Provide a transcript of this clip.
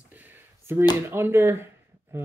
3 and under.